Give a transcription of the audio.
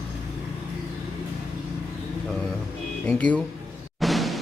Thank you.